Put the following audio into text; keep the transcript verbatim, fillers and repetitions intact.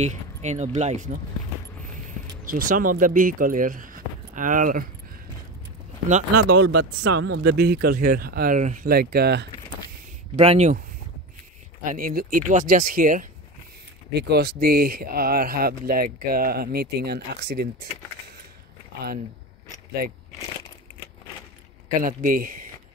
End of life, no? So some of the vehicle here are not not all, but some of the vehicle here are like uh, brand new, and it, it was just here because they are have like uh, meeting an accident and like cannot be.